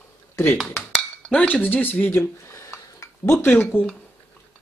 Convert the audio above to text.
Третий. Значит, здесь видим бутылку.